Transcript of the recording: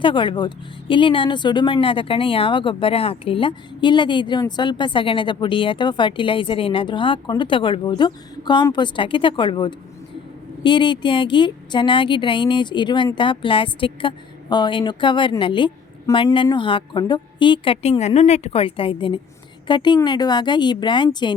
ತಗೊಳ್ಬೋದು. ಇಲ್ಲಿ ನಾನು ಸುಡುಮಣ್ಣಾದ ಕಾರಣ ಯಾವ ಗೊಬ್ಬರ ಹಾಕಲಿಲ್ಲ. ಇಲ್ಲದೇ ಇದ್ದರೆ ಒಂದು ಸ್ವಲ್ಪ ಸಗಣದ ಪುಡಿ ಅಥವಾ ಫರ್ಟಿಲೈಸರ್ ಏನಾದರೂ ಹಾಕ್ಕೊಂಡು ತಗೊಳ್ಬೋದು, ಕಾಂಪೋಸ್ಟ್ ಹಾಕಿ ತಗೊಳ್ಬೋದು. ಈ ರೀತಿಯಾಗಿ ಚೆನ್ನಾಗಿ ಡ್ರೈನೇಜ್ ಇರುವಂತಹ ಪ್ಲಾಸ್ಟಿಕ್ ಏನು ಕವರ್ನಲ್ಲಿ ಮಣ್ಣನ್ನು ಹಾಕ್ಕೊಂಡು ಈ ಕಟ್ಟಿಂಗನ್ನು ನೆಟ್ಕೊಳ್ತಾ ಇದ್ದೇನೆ. ಕಟ್ಟಿಂಗ್ ನೆಡುವಾಗ ಈ ಬ್ರ್ಯಾಂಚ್.